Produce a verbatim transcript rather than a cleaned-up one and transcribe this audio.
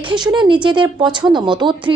দেখে শুনে নিজেদের পছন্দ মতো থ্রি।